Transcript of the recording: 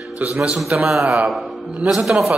Entonces no es un tema fácil.